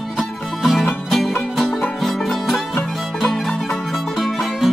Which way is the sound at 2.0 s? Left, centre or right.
Centre.